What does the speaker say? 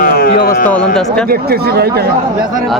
কি অবস্থা বলেন তো আজকে? দেখতেছি ভাই, দেখেন।